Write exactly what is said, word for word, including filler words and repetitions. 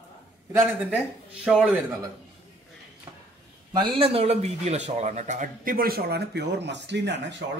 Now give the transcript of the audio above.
ഇതാണ് ഇതിന്റെ ഷോൾ വരുന്നുള്ളത്. നല്ല നീളം വീതിയുള്ള ഷോളാണ് കേട്ടോ. അടിപൊളി ഷോളാണ്. Pure മസ്ലിനാണ് shawl.